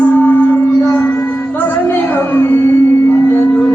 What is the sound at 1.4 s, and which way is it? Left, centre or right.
Music, left.